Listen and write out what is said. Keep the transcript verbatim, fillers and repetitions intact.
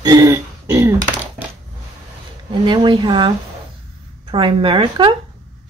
And then we have Primerica.